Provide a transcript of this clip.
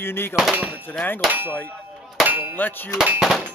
Unique item. It's an angle sight that will let you